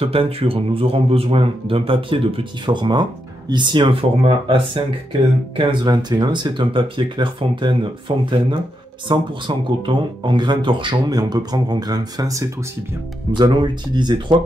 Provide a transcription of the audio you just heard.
Peinture, nous aurons besoin d'un papier de petit format. Ici un format A5 15-21, c'est un papier Clairefontaine Fontaine, 100% coton, en grain torchon, mais on peut prendre en grain fin, c'est aussi bien. Nous allons utiliser trois